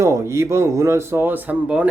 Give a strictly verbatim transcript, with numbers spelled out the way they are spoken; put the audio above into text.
이 번 운월소, 삼 번.